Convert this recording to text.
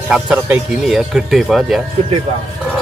Kacer kayak gini ya, gede banget ya. Gede banget.